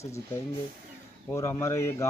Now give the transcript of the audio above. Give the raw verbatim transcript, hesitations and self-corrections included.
से जिताएंगे और हमारे ये गांव।